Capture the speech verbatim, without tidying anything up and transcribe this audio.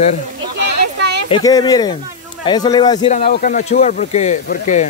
Es que esta es. Es que miren, a eso le iba a decir, andaba buscando a Sugar porque, porque.